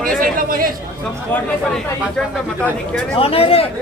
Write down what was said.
संपूर्णपणे प्रचंड मताधिक्याने.